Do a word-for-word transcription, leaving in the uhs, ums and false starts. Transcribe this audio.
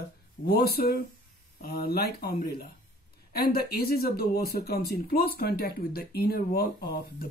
Washer uh, like umbrella, and the edges of the washer comes in close contact with the inner wall of the